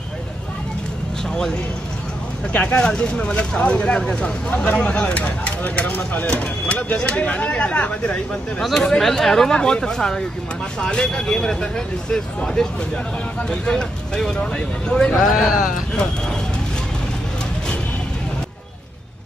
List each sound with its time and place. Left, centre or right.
2.5 s speech: left
6.2 s speech: left
8.5 s speech: centre
15.3 s speech: centre
15.9 s a sound: centre